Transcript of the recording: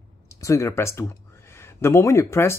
So you're going to press 2. The moment you press